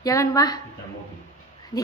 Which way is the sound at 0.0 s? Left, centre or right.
Centre.